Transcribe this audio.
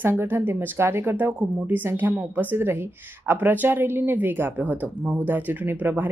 સંગઠન તેમજ કાર્યકર્તાઓ ખૂબ મોટી સંખ્યામાં ઉપસ્થિત રહી આ પ્રચાર રેલીને વેગ આપ્યો હતો. મહુધા ચૂંટણી પ્રભારી.